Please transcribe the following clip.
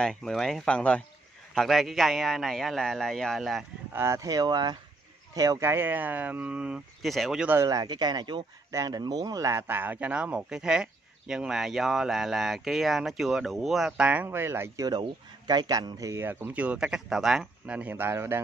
Đây, mười mấy phân thôi. Thật ra cái cây này là theo cái chia sẻ của chú Tư là cái cây này chú đang định muốn là tạo cho nó một cái thế, nhưng mà do là cái nó chưa đủ tán với lại chưa đủ cái cành thì cũng chưa cắt tạo tán, nên hiện tại đang.